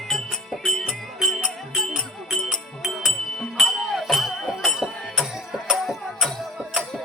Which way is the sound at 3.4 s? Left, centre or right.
Centre.